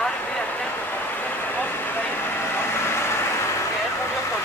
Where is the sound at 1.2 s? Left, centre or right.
Left.